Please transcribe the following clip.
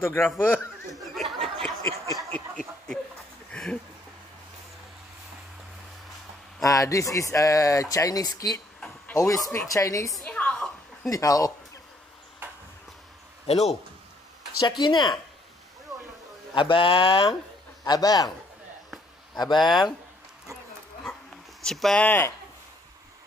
Photographer. This is a Chinese kid. Always speak Chinese. 你好。你好。 Hello. Shakina. Abang. Abang. Abang. Cepat.